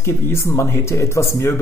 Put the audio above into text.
Gewesen, man hätte etwas mehr über